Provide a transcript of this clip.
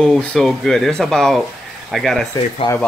So good. There's about, I gotta say, probably about